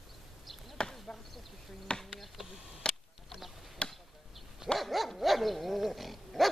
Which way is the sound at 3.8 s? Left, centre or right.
Left.